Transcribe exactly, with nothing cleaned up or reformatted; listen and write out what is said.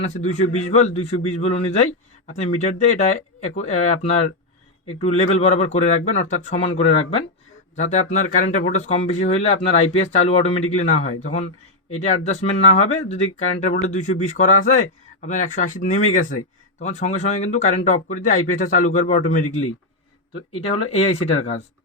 আছে দুইশো বিশ ভোল্ট, দুইশো বিশ ভোল্ট অনুযায়ী আপনি মিটার দিয়ে এটা আপনার একটু লেভেল বরাবর করে রাখবেন, অর্থাৎ সমান করে রাখবেন, যাতে আপনার কারেন্টের ভোল্টেজ কম বেশি হইলে আপনার আইপিএস চালু অটোমেটিকলি না হয়। যখন এটা অ্যাডজাস্টমেন্ট না হবে, যদি কারেন্টের ভোল্টেজ দুইশো বিশ করা আছে, আপনার একশো আশি নেমে গেছে, তখন সঙ্গে সঙ্গে কিন্তু কারেন্টটা অফ করে দিয়ে আইপিএসটা চালু করবে অটোমেটিকলি। তো এটা হলো এই আইসিটার কাজ।